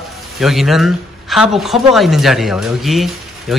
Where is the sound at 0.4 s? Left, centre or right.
Centre.